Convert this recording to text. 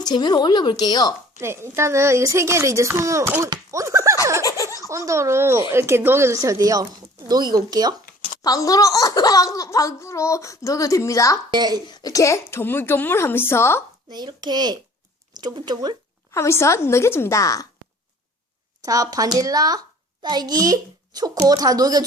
재미로 올려볼게요. 네, 일단은 이거 세 개를 이제 손으로 온도로 이렇게 녹여주셔야 돼요. 녹이고 올게요. 방구로 녹여도 됩니다. 네, 이렇게 조물조물 하면서, 네, 이렇게 쪼물쪼물 하면서 녹여줍니다. 자, 바닐라, 딸기, 초코 다 녹여.